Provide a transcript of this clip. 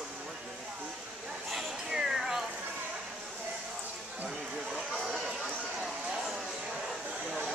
Girl.